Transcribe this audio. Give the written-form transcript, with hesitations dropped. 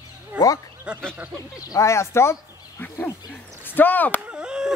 Walk. Haya, stop. Stop.